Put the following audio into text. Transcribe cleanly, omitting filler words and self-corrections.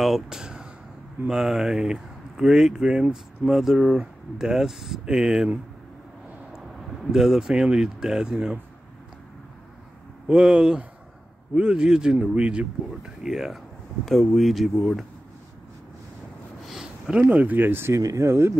About my great grandmother death and the other family's death, you know. Well, we was using the Ouija board. Yeah, a Ouija board. I don't know if you guys see me. Yeah, let